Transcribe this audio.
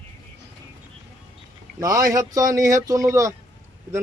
ನಾ ಹೆಚ್ಚ ನೀ ಹೆಚ್ಚು ಅನ್ನೋದು. ಇದನ್ನ.